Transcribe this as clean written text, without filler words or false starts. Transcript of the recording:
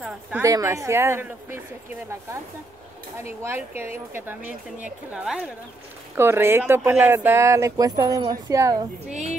Bastante Demasiado. Hacer el oficio aquí de la casa, al igual que dijo que también tenía que lavar, ¿verdad? Correcto, pues la verdad le cuesta demasiado. Sí.